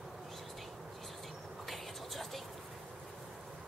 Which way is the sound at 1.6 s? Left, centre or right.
Centre.